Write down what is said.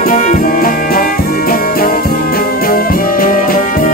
(no speech)